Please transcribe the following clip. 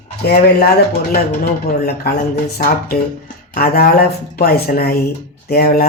தேவையில்லாத பொருளை உணவுப் பொருளில் கலந்து சாப்பிட்டு அதால் ஃபுட் பாய்சன் ஆகி தேவையில்லாத.